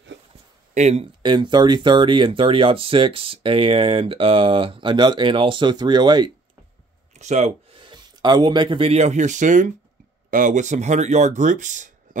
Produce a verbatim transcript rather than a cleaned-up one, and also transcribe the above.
In, in thirty thirty and thirty aught six and uh, another, and also three oh eight. So I will make a video here soon uh, with some hundred yard groups.